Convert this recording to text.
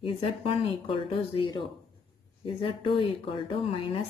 Z1 equal to 0, Z2 equal to minus.